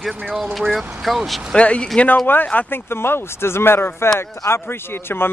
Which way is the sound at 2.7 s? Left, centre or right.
Left.